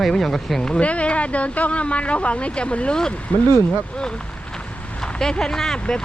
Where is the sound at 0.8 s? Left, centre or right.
Left.